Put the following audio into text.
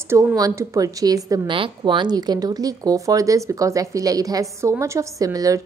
Don't want to purchase the MAC one, you can totally go for this because I feel like it has so much of similar